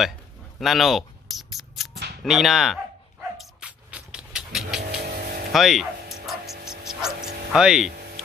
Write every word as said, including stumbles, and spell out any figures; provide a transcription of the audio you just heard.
Nano, Nina, Hey, Hey.